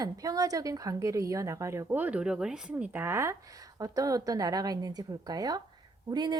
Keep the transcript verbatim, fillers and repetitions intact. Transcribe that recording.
평화적인 관계를 이어나가려고 노력을 했습니다. 어떤 어떤 나라가 있는지 볼까요? 우리는